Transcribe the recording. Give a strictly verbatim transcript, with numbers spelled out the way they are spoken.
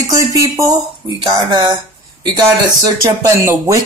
Basically, people, we gotta, we gotta search up in the wiki.